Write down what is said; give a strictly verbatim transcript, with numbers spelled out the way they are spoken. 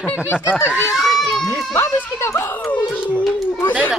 Мишка тоже ее крутил. Бабушки там. Да-да.